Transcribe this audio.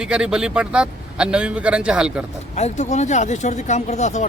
अधिकारी बली पडतात आणि नवी मुंबईकरांचे हाल करतात. आयुक्त कोणाच्या आदेशावरती काम करतात असं वाटतं?